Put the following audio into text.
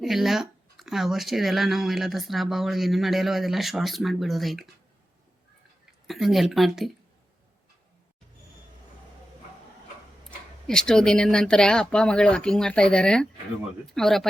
ಎಲ್ಲ ಆ ವರ್ಷದೆಲ್ಲ ನಾವು ಎಲ್ಲ ದಸರಾ ಹಬ್ಬ ಒಳಗೆ ಏನೇನು ನಡೆಯಲ್ಲ ಅದೆಲ್ಲ ಶಾರ್ಟ್ಸ್ ಮಾಡಿ ಬಿಡೋದೈತಿ. ನಂಗೆ ಹೆಲ್ಪ್ ಮಾಡ್ತೀವಿ. ಎಷ್ಟೋ ದಿನದ ನಂತರ ಅಪ್ಪ ಮಗಳು ವಾಕಿಂಗ್ ಮಾಡ್ತಾ ಇದ್ದಾರೆ. ಅವರಪ್ಪ.